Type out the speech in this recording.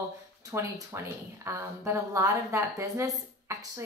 2020. But a lot of that business actually